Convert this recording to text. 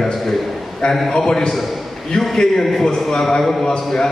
That's great. And how about you, sir? You came in first, so I want to ask you.